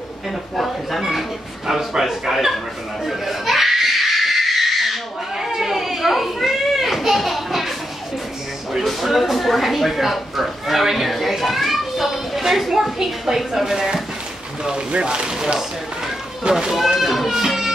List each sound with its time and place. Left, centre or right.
0.6 s a man's voice: centre
2.3 s speech: centre
3.1 s laughter: centre
5.4 s children playing: centre
8.8 s a man's voice: centre
14.9 s speech: right
15.3 s a man's voice: centre
16.7 s speech: centre
17.5 s music: centre